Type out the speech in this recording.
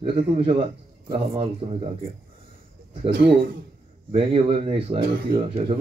זה כתוב בשבת, ככה אמר לו מקעקע. כתוב, ביני ובין בני ישראל אותי לעולם. שהשבת.